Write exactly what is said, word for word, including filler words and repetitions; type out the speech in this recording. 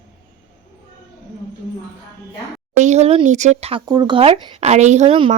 নতুন মাথা দিলাম। এই হলো নিচের ঠাকুর ঘর, আর এই হলো মা।